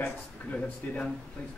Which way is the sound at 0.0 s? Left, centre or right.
Centre.